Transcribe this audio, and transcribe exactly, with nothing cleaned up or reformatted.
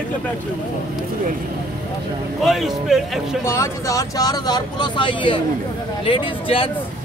बैठे हुए, कोई इस पे एक्शन। पाँच हजार चार हजार पुलिस आई है, लेडीज जेंट्स।